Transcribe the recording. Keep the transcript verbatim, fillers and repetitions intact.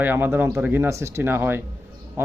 আমাদের অন্তরে ঘৃণা সৃষ্টি না হয়।